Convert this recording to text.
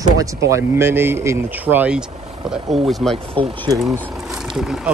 Try to buy many in the trade, but they always make fortunes. I think the